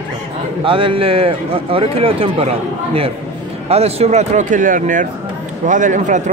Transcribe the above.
هذا ال auriculotemporal nerve، هذا ال supratrochlear nerve، وهذا ال infra.